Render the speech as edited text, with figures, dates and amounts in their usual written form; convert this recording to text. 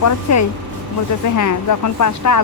করেছে? বলতেছে হ্যাঁ। যখন 5টা।